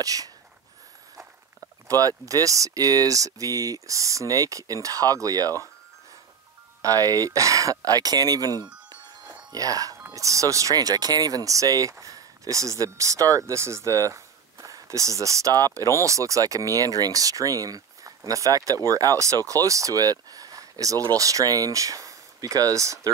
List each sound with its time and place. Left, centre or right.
0.0 s speech: right
1.9 s speech: right
6.8 s speech: right